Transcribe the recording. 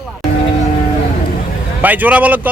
ভাই জোড়া বলদ।